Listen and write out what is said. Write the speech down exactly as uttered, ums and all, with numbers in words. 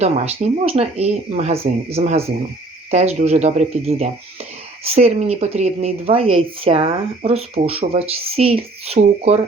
Домашній можна і магазин, з магазину. Теж дуже добре підійде. Сир мені потрібний, два яйця, розпушувач, сіль, цукор.